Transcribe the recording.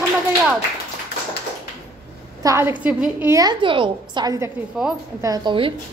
محمد اياد، تعال اكتب لي يدعو. صعد إيدك لي فوق، انت طويل.